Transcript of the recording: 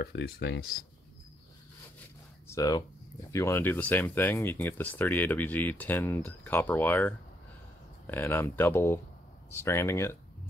For these things. So if you want to do the same thing, you can get this 30 AWG tinned copper wire, and I'm double stranding it.